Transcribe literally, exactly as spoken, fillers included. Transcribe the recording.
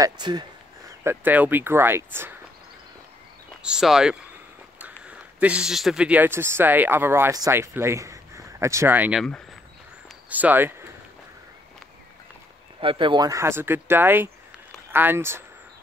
That, that they'll be great. So, this is just a video to say I've arrived safely at Cherringham. So, hope everyone has a good day, and